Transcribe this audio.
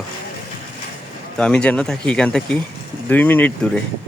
তো আমি যেন থাকি এখান থেকে 2 মিনিট দূরে।